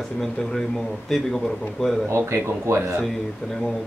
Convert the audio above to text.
Básicamente un ritmo típico, pero con cuerda. Ok, con cuerda. Sí, tenemos.